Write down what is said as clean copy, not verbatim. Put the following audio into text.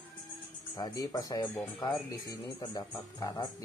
Tadi pas saya bongkar di sini terdapat karat.